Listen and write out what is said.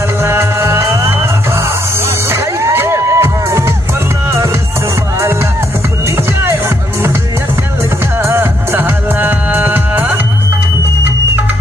खाई के पान बनारस वाला, खुल जाए बंद अकल का ताला।